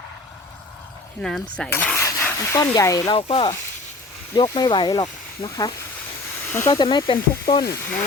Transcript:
น้ำใส มันต้นใหญ่เราก็ ยกไม่ไหวหรอกนะคะ มันก็จะไม่เป็นทุกต้นนะ